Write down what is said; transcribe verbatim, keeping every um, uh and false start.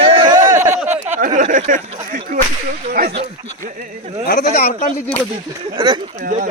अरे त्याच्या अरकांडली ती.